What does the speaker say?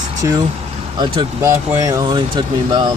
2. I took the back way. It only took me about